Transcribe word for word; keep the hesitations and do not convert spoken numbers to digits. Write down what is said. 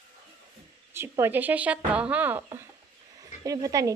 Chỉ bỏ cho sẽ sát to ha. Bây giờ ta.